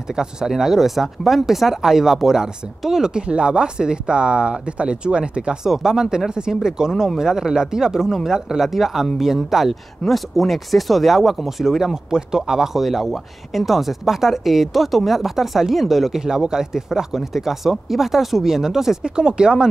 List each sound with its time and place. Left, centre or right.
0.1 s speech: right
3.2 s speech: right
5.6 s speech: centre
10.0 s speech: centre
11.8 s speech: right
12.8 s speech: centre
16.3 s speech: right
19.0 s speech: right